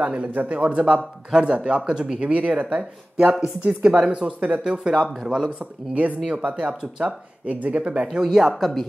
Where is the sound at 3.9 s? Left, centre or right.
Right.